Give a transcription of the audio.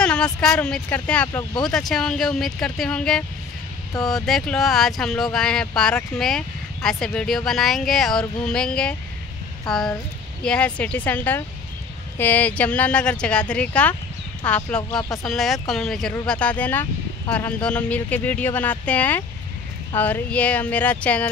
नमस्कार, उम्मीद करते हैं आप लोग बहुत अच्छे होंगे, उम्मीद करते होंगे। तो देख लो, आज हम लोग आए हैं पार्क में, ऐसे वीडियो बनाएंगे और घूमेंगे। और यह है सिटी सेंटर, ये जमुना नगर जगाधरी का। आप लोगों का पसंद लगा तो कमेंट में ज़रूर बता देना। और हम दोनों मिल के वीडियो बनाते हैं। और ये मेरा चैनल।